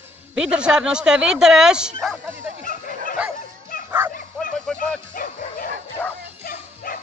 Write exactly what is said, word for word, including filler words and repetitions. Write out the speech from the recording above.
Vydrž, Arnošte, vydrž! Poď, poď, poď, poď.